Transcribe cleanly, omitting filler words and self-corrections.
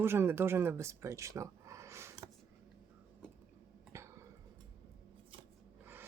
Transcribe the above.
Дуже, дуже небезпечно.